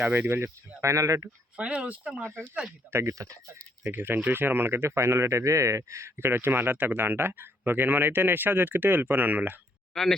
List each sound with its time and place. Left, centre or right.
0.0 s speech: right
0.8 s speech: right
1.5 s speech: right
2.9 s speech: right
3.9 s speech: right
9.9 s speech: centre